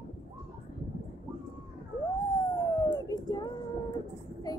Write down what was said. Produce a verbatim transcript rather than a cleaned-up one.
Woo! Good job.